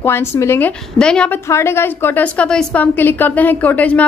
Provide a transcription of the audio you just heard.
Coins मिलेंगे। Then यहाँ पे थर्ड है गाइस कॉटेज का, तो इस पर हम क्लिक करते हैं। कॉटेज में।